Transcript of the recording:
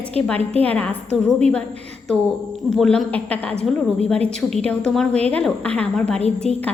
আজকে বাড়িতে, আর আজ তো রবিবার, তো বললাম একটা কাজ হলো, রবিবারের ছুটিটাও তোমার হয়ে গেল, আর আমার বাড়ির যেই